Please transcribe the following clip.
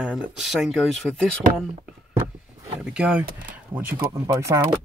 And same goes for this one. There we go. Once you've got them both out,